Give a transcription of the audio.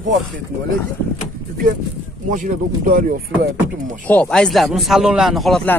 Bor пятно, lekin uka, mashinada удар yo'q, suvay butun mashina. Xo'p, azizlar, buni salonlarni holatlarini.